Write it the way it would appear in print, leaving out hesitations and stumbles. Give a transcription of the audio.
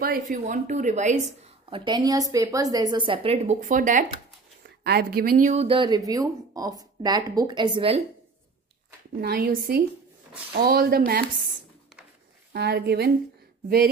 If you want to revise 10 years papers, there is a separate book for that. I have given you the review of that book as well. Now you see all the maps are given. Very